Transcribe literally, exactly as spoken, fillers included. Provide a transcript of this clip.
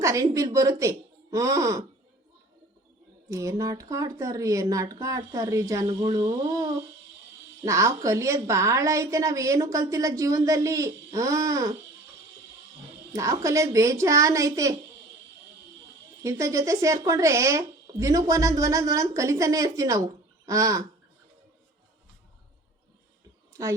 Current bill ಬರುತ್ತೆ. ಹ್ಞೂ, ಏನು ನಾಟಕ ಆಡ್ತಾರ್ರಿ, ಏನು ನಾಟಕ ಆಡ್ತಾರ್ರಿ ಜನಗಳು. ನಾವು ಕಲಿಯೋದು ಭಾಳ ಐತೆ, ನಾವೇನು ಕಲ್ತಿಲ್ಲ ಜೀವನದಲ್ಲಿ. ಹಾಂ, ನಾವು ಕಲಿಯೋದು ಬೇಜಾನ್ ಐತೆ. ಇಂಥ ಜೊತೆ ಸೇರಿಕೊಂಡ್ರೆ ದಿನಕ್ಕೆ ಒಂದೊಂದು ಒಂದೊಂದು ಒಂದೊಂದು ಕಲಿತಾನೆ ಇರ್ತೀವಿ ನಾವು. ಹಾಂ.